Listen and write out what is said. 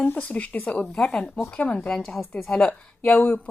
सृष्टीचं उद्घाटन मुख्यमंत्र्यांच्या हस्ते झालं. या.